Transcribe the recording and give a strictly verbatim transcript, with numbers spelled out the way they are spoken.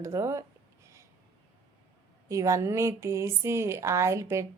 ఇవన్నీ తీసి ఆయిల్ పెట్టి.